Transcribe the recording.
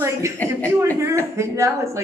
Like, if you were here right now, it's like.